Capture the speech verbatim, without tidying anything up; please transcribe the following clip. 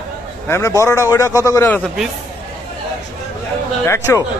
এমনি বড়টা ওইটা কত করে আছে পিস? একশো।